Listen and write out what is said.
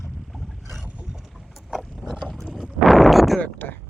ওটাতেও একটা।